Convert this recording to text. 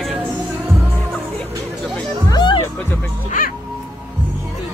Put your finger. Yeah, put your finger.